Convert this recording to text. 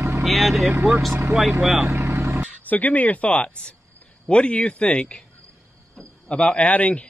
And it works quite well. So give me your thoughts. What do you think about adding